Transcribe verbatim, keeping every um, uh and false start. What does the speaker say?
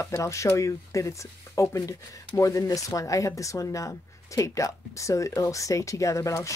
That I'll show you that it's opened more than this one. I have this one um, taped up so it'll stay together, but I'll